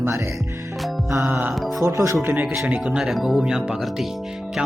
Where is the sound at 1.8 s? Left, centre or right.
Right.